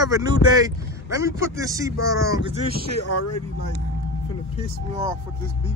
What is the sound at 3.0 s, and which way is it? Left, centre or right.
Speech, left.